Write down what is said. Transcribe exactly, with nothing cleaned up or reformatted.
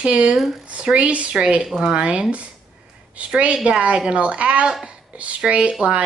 Two, three straight lines, straight diagonal out, straight line.